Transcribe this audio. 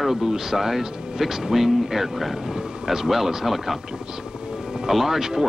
Caribou-sized fixed-wing aircraft, as well as helicopters. A large